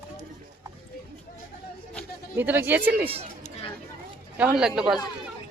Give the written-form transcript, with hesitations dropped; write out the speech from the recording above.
ভিতরে গিয়েছিলিস? কেমন লাগলো বল?